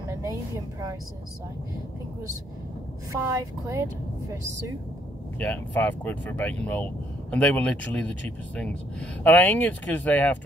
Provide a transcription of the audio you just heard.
Scandinavian prices. Like, I think it was £5 for a soup. Yeah, and £5 for a bacon roll. And they were literally the cheapest things. And I think it's because they have to.